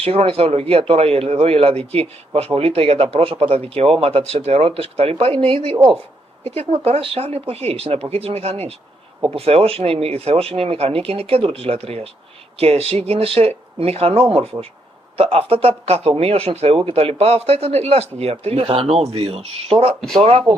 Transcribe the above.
Σύγχρονη θεολογία τώρα, εδώ η ελλαδική, που ασχολείται για τα πρόσωπα, τα δικαιώματα, τις ετερότητες κτλ., είναι ήδη off. Γιατί έχουμε περάσει σε άλλη εποχή, στην εποχή της μηχανής. Όπου Θεός είναι η μηχανή και είναι κέντρο της λατρείας. Και εσύ γίνεσαι μηχανόμορφος. Αυτά τα καθομοίωση Θεού κτλ., αυτά ήταν last year. Μηχανόβιος. Τώρα από